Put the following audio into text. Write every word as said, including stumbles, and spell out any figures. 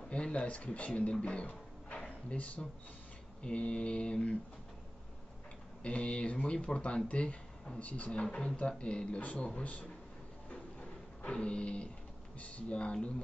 En la descripción del video. Listo. Eh, es muy importante, si se dan cuenta, eh, los ojos, eh, pues ya los